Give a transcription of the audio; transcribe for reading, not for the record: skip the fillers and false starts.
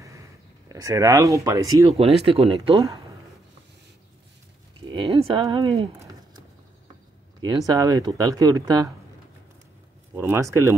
¿Será algo parecido con este conector? ¿Quién sabe? ¿Quién sabe? Total que ahorita, por más que le